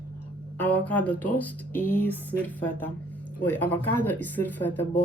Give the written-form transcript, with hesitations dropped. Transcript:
Авокадо тост і сир фета. Ой, авокадо і сир фета, бо